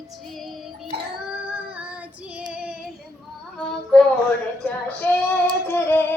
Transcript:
વિના જેલમાં કોણ જાશે? રે.